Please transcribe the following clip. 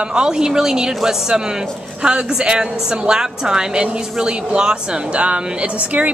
All he really needed was some hugs and some lap time, and he's really blossomed. It's a scary